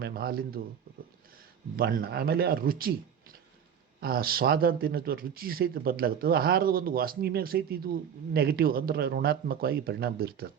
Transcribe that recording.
ಹಾಲಿಂದು ಬಣ್ಣ, ಆಮೇಲೆ ಆ ರುಚಿ, ಆ ಸ್ವಾದ ಅಂತ ಏನದು ರುಚಿ ಸಹಿತ ಬದಲಾಗುತ್ತೆ. ಆಹಾರದ ಒಂದು ವಾಸನೆ ಮ್ಯಾಗ ಸಹಿತ ಇದು ನೆಗೆಟಿವ್ ಅಂದ್ರೆ ಋಣಾತ್ಮಕವಾಗಿ ಪರಿಣಾಮ ಬೀರ್ತದೆ.